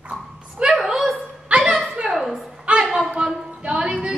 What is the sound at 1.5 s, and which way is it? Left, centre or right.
Music, right.